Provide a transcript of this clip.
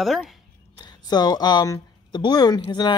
So, the balloon is not